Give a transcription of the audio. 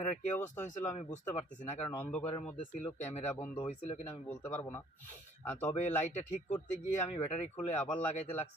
ক্যামেরার কী অবস্থা হয়েছিল আমি বুঝতে পারতেছি না, কারণ অন্ধকারের মধ্যে ছিল, ক্যামেরা বন্ধ হয়েছিল কিনা আমি বলতে পারবো না। তবে লাইটটা ঠিক করতে গিয়ে আমি ব্যাটারি খুলে আবার লাগাইতে লাগছে।